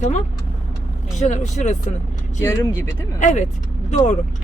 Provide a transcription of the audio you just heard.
Tamam. Şurasını. Şimdi, Yarım gibi değil mi? Evet, doğru.